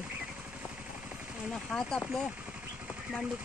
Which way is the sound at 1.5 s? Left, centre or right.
Centre.